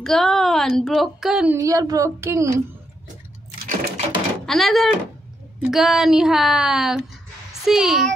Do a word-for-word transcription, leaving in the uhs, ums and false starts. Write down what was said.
Gun broken. You are broken. Another gun you have. See.